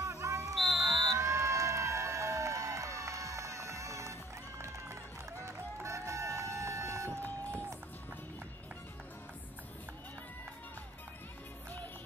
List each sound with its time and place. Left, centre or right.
0.0 s music: right
0.6 s music: centre
1.0 s crowd: right
5.4 s music: right